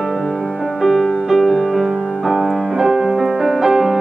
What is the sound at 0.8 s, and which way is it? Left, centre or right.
Music, centre.